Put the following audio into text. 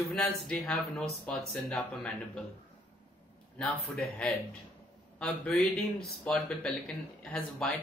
Juveniles, they have no spots in the upper mandible. Now for the head. A breeding spot-billed pelican has white